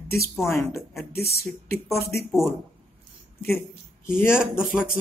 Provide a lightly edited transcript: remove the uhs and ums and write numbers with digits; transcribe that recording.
This point, at this tip of the pole, okay, here the flux